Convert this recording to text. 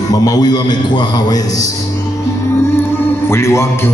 Mama huyu amekuwa hawezi, mwili wake.